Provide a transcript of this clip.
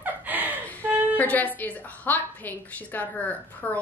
Her dress is hot pink. She's got her pearl